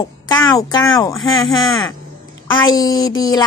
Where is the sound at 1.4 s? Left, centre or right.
Centre.